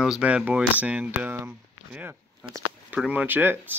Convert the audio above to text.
Those bad boys, and yeah, that's pretty much it.